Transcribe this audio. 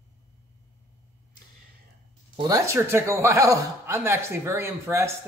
Well, that sure took a while. I'm actually very impressed.